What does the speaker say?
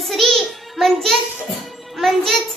दुसरी म्हणजेच.